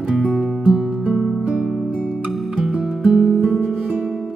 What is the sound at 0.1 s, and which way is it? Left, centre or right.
Music, centre.